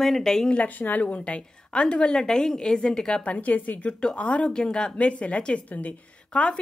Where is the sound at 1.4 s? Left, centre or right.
Centre.